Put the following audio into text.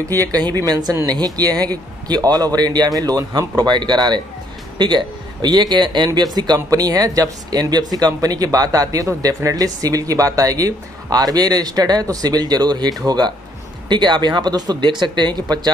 क्योंकि ये कहीं भी मेंशन नहीं किए हैं कि ऑल ओवर इंडिया में लोन हम प्रोवाइड करा रहे हैं, ठीक है। ये एक NBFC company है। जब NBFC company की बात आती है तो डेफिनेटली सिबिल की बात आएगी। RBI registered है तो सिबिल जरूर हिट होगा, ठीक है। आप यहाँ पर दोस्तों देख सकते हैं कि 50